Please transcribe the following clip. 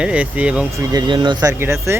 AC এবং ফ্রিজের জন্য সার্কিট আছে।